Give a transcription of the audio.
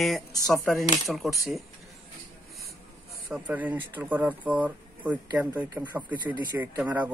Software install করছি। Software install করার পর ওই ক্যাম সব কিছুই দিছি, ক্যামেরা।